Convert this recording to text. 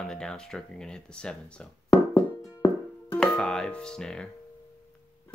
On the downstroke, you're going to hit the 7, so 5 snare.